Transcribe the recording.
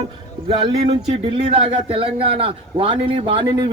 గల్లీ నుంచి ఢిల్లీ దాకా తెలంగాణ వాణిని బాణిని.